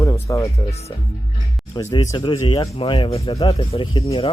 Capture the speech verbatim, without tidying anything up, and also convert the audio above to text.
Будемо ставити ось це. Ось дивіться, друзі, як має виглядати перехідні рамки.